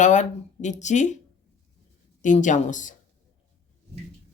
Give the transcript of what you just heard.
দিচ্ছি 3 চামচ।